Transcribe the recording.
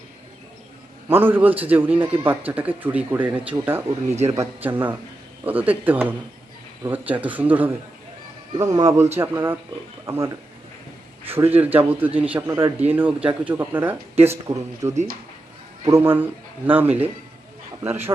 মানুষ বলছে যে উনি নাকি বাচ্চাটাকে চুরি করে এনেছে, ওটা ওর নিজের বাচ্চা না, ও তো দেখতে ভালো না, ওর বাচ্চা এত সুন্দর হবে। এবং মা বলছে আপনারা আমার শরীরের যাবতীয় জিনিস আপনারা ডিএনএ হোক যা কিছু হোক আপনারা টেস্ট করুন, যদি প্রমাণ না মেলে আপনারা।